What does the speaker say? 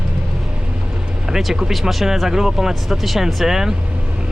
A wiecie, kupić maszynę za grubo ponad 100 tysięcy.